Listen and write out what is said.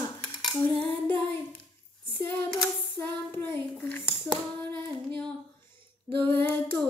Ora dai, siete sempre in questo regno dove tu.